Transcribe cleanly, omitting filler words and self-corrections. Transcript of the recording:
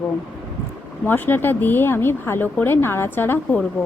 মশলাটা দিয়ে আমি ভালো করে নাড়াচাড়া করব।